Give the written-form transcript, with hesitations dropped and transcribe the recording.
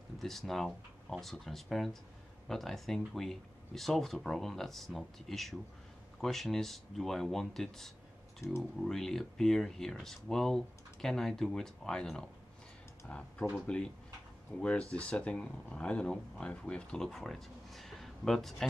This now also transparent, but I think we solved the problem. That's not the issue. The question is, do I want it to really appear here as well? Can I do it? I don't know. Probably. Where's the setting? I don't know. We have to look for it. But